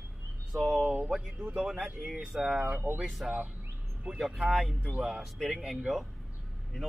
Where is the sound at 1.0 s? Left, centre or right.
Centre.